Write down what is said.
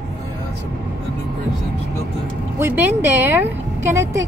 Yeah, that's a new bridge they just built there. We've been there. Can I take